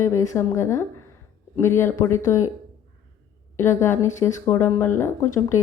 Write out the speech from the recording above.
వేసాం కదా, మిరియాల పొడితో ఇలా గార్నిష్ చేసుకోవడం వల్ల కొంచెం.